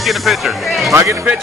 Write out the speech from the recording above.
Get a picture. Am I getting a picture?